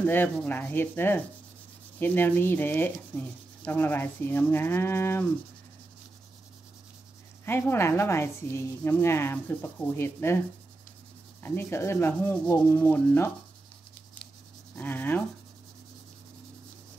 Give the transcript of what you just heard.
ເດີ ພວກຫຼານເຮັດເດີ ເຮັດແນວນີ້ເດ້ ນີ້ ຕ້ອງລະບາຍສີງາມໆ ໃຫ້ພວກຫຼານລະບາຍສີງາມໆ ຄືປ້າຄູເຮັດເດີ. ອັນນີ້ກໍເອີ້ນວ່າຮູບວົງມົນເນາະ. ອ້າວ.